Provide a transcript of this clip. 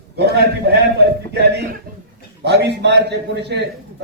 कोरोनाची भयान परिस्थिती आली. 22 मार्च 1900.